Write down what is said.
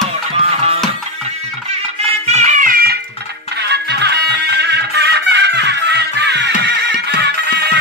नमः।